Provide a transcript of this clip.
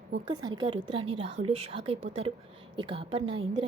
ఒక్కసారిగా రుద్రాని రాహుల్ షాక్ అయిపోతారు. ఇక అపర్ణ ఇందిర.